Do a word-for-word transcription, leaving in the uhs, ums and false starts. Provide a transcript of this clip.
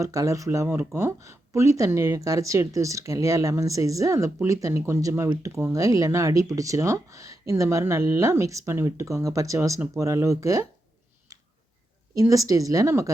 ஒரு கலர்ஃபுல்லாகவும் இருக்கும். புளி தண்ணி கரைச்சி எடுத்து வச்சுருக்கேன் இல்லையா, லெமன் சைஸு, அந்த புளி தண்ணி கொஞ்சமாக விட்டுக்கோங்க, இல்லைன்னா அடி பிடிச்சிடும். இந்த மாதிரி நல்லா மிக்ஸ் பண்ணி விட்டுக்கோங்க பச்சை வாசனை போகிற அளவுக்கு. இந்த ஸ்டேஜில் நம்ம.